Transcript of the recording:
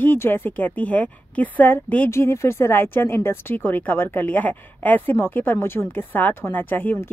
जय से कहती है कि सर, देव जी ने फिर से रायचंद इंडस्ट्री को रिकवर कर लिया है, ऐसे मौके पर मुझे उनके साथ होना चाहिए, उनकी।